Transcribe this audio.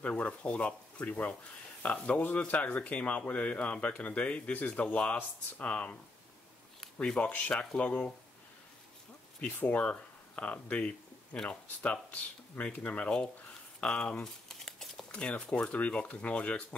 They would have held up pretty well. Those are the tags that came out with it back in the day. This is the last Reebok Shaq logo before they, you know, stopped making them at all. And of course, the Reebok Technology.